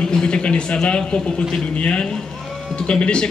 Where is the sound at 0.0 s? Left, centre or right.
Left.